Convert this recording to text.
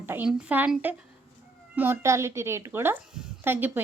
Infant mortality rate కూడా తగ్గిపోయింది.